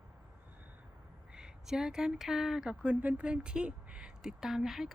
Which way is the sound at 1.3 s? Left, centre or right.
Centre.